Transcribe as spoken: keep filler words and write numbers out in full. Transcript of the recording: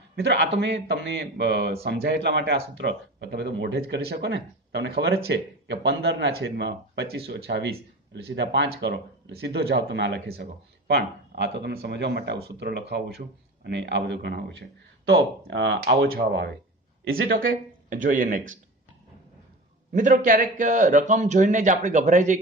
મિત્રો, આ તો મેં તમને સમજાય એટલા માટે આ સૂત્ર, પણ તમે તો મોઢે જ કરી શકો ને. તમને ખબર જ છે કે પંદરના છેદમાં પચીસ ઓછા વીસ એટલે સીધા પાંચ કરો એટલે સીધો જવાબ તમે આ લખી શકો. પણ આ તો તમને સમજવા માટે આવું સૂત્ર લખાવું છું અને આ બધું ગણાવું છે. તો આવો જવાબ આવે. Is it okay? જોઈએ નેક્સ્ટ. મિત્રો, ક્યારેક રકમ જોઈને જ આપણે ગભરાઈ જઈએ.